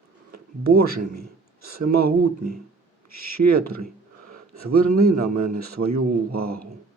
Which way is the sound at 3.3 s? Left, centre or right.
Right.